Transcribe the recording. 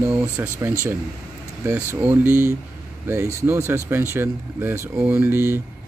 No suspension. There is no suspension. There's only